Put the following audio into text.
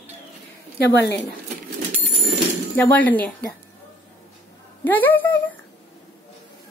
যা বল নিয়ে যা, যা বলটা নিয়ে যা, যা যা যা যা।